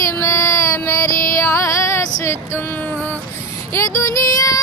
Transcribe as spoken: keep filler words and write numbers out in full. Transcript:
में मेरी आस तुम हो, ये दुनिया।